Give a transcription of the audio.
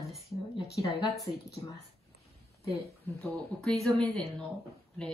ですけど、焼き台がついてきます。で、お食い初め膳のこれ。